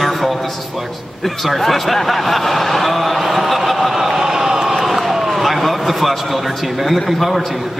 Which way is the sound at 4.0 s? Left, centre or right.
Centre.